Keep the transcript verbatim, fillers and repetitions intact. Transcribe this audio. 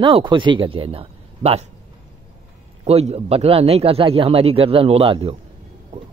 और खुशी का देना, बस। कोई बकरा नहीं कहता कि हमारी गर्दन उड़ा दो।